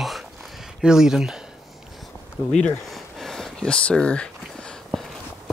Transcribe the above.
You're leading. The leader. Yes, sir.